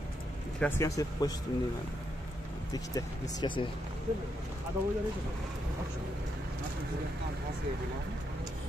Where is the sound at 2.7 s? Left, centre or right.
Centre.